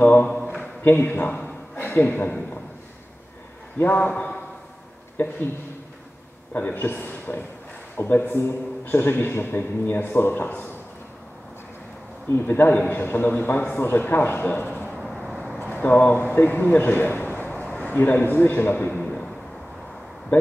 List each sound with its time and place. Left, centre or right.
0.0 s a man's voice: left
0.3 s a sound: centre
0.8 s a man's voice: left
1.8 s a sound: left
2.0 s a man's voice: left
3.7 s a man's voice: left
5.1 s speech: left
6.5 s a man's voice: left
12.3 s a man's voice: left
15.0 s vehicle: centre
15.6 s a man's voice: left
18.9 s a sound: centre